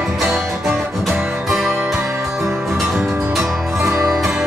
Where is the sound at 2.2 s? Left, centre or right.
Centre.